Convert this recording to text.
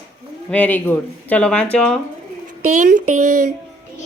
Very good. ચલો, વાંચો. Tin tin.